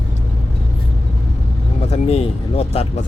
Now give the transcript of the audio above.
ยังบ่ทันมีโลตัสบ่